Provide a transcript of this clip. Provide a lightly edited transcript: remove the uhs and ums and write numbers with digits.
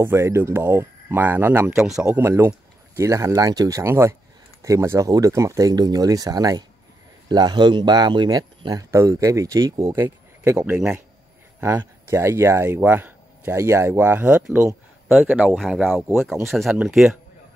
Vệ đường bộ mà nó nằm trong sổ của mình luôn, chỉ là hành lang trừ sẵn thôi. Thì mình sở hữu được cái mặt tiền đường nhựa liên xã này là hơn 30 m nè, từ cái vị trí của cái cột điện này ha, trải dài qua hết luôn tới cái đầu hàng rào của cái cổng xanh xanh bên kia.